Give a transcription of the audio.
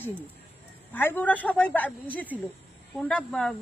ভাই বউরা সবাই এসেছিল, কোনটা।